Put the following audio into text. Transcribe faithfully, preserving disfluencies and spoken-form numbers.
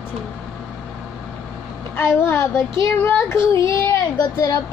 I will have a camera, go here and go to the